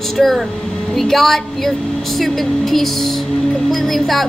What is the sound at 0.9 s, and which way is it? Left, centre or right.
Speech, centre.